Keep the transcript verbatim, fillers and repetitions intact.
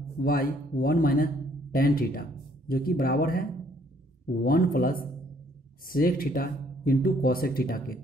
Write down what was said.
By one minus tan theta, जो कि बराबर है one plus sec theta into cosec theta के।